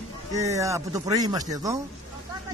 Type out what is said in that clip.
Από το πρωί είμαστε εδώ.